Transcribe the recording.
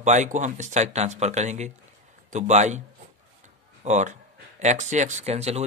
Y को हम इस साइड ट्रांसफर करेंगे तो y और x से x cancel हो।